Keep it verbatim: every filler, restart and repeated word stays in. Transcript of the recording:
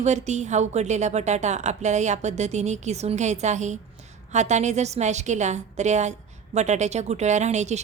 वरती हा उकडलेला बटाटा आपल्याला या पद्धतीने किसून घ्यायचा आहे. हाताने जर स्मॅश केला तर या बटाट्याच्या गुठळ्या राहण्याची.